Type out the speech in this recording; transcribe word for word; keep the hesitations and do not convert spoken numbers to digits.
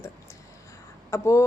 അപ്പോൾ.